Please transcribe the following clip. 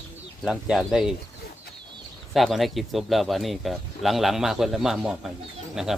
หลังจากได้ ทราบภารกิจศพแล้ววันนี้ก็หลังๆมาเพิ่นแล้วมามอบให้อีกนะครับ